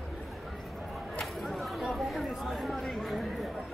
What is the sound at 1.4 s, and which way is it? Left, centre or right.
Chatter, centre.